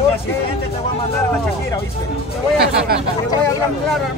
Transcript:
Mi asistente te voy a mandar a la Shakira, ¿oíste? Te voy a hablar claro, hermano.